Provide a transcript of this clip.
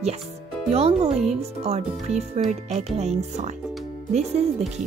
Yes, young leaves are the preferred egg-laying site. This is the key.